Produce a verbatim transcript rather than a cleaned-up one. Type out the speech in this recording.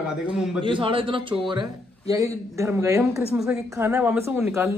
लगा देगा मोमबत्ती। ये साला इतना चोर है, या घर में गए हम क्रिसमस का केक खाना है, वहां में से वो निकाल।